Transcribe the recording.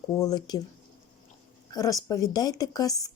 Смаколиків. Розповідайте казки.